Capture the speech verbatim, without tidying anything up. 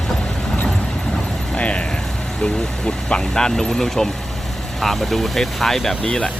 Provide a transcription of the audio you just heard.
แหม ดูขุดฝั่งด้านนู้นท่านผู้ชม พามาดูท้ายๆแบบนี้แหละ